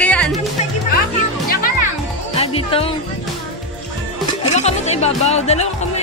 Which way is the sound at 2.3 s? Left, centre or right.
Centre.